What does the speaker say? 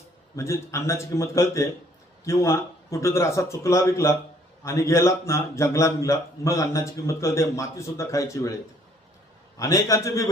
म्हणजे अन्नाची किंमत कळते, किंवा कुठं तर असा चुकला विकला आणि गेलात ना जंगला बिंगला, मग अन्नाची किंमत कळते, माती सुद्धा खायची वेळ येते. अनेकांचे मी.